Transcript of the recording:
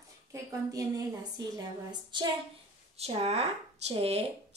Que contiene las sílabas che, cha, che.